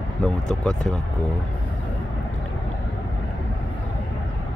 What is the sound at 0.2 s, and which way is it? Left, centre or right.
Speech, centre.